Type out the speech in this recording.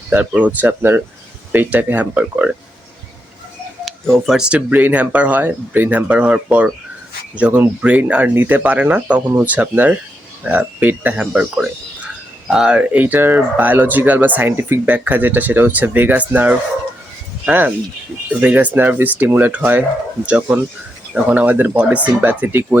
তারপর হচ্ছে আপনার পেটটাকে হ্যাম্পার করে। তো ফার্স্টে ব্রেইন হ্যাম্পার হয়, ব্রেইন হ্যাম্পার হওয়ার পর যখন ব্রেইন আর নিতে পারে না তখন হচ্ছে আপনার পেটটা হ্যাম্পার করে। আর এইটার বায়োলজিক্যাল বা সাইন্টিফিক ব্যাখ্যা যেটা, সেটা হচ্ছে ভেগাস নার্ভ। হ্যাঁ, vagus nerve stimulate হয় যখন, তখন আমাদের বডি সিম্প্যাথেটিক।